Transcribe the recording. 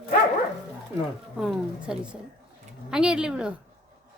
ನೋಡಿ. ಹ್ಞೂ, ಸರಿ ಸರಿ, ಹಾಗೆ ಇರಲಿ ಬಿಡು.